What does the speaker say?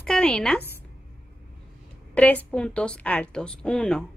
Cadenas, 3 puntos altos, 1,